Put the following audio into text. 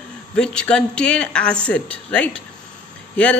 which contain acid, right? Here.